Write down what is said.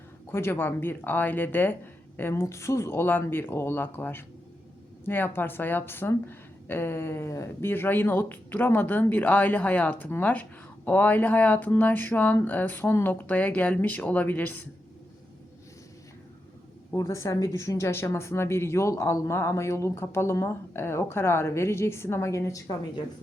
Kocaman bir ailede mutsuz olan bir oğlak var. Ne yaparsa yapsın bir rayını oturtturamadığın bir aile hayatın var. O aile hayatından şu an son noktaya gelmiş olabilirsin. Burada sen bir düşünce aşamasına bir yol alma ama yolun kapalı mı? O kararı vereceksin ama gene çıkamayacaksın.